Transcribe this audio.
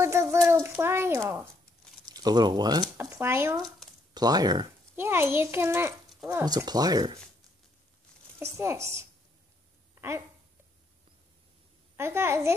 With a little plier. A little what? A plier? Plier? Yeah, you can look. What's a plier? What's this? I got this.